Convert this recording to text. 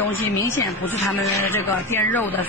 东西明显不是他们这个店肉的。